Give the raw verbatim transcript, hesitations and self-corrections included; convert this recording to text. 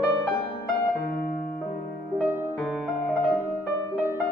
(no speech)